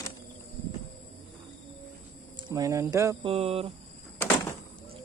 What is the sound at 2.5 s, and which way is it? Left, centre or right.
Speech, centre.